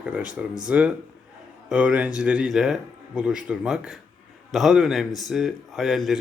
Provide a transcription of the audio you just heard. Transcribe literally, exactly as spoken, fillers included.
Arkadaşlarımızı öğrencileriyle buluşturmak, daha da önemlisi hayalleri.